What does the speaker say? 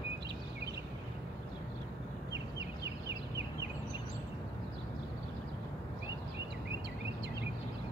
(no speech)